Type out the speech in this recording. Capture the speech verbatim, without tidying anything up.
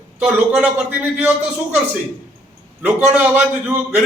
તો લોકોના પ્રતિનિધિઓ તો શું કરશે? લોકોનો અવાજ જો ગરીબ.